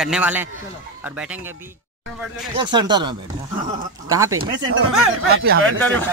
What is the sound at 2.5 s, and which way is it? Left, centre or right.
Speech, centre.